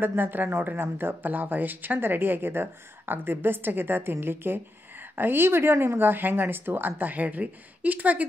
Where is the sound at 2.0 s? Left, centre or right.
Right.